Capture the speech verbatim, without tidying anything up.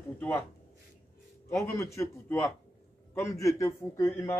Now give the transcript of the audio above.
Pour toi. On veut me tuer pour toi. Comme Dieu était fou qu'il m'a.